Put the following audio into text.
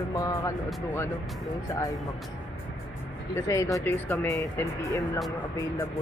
Makakanood nung ano, nung sa IMAX. Kasi no choice kami, 10 PM lang yung available.